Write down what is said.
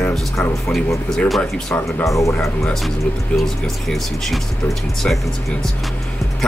Rams is kind of a funny one because everybody keeps talking about, oh, what happened last season with the Bills against the Kansas City Chiefs, the 13 seconds against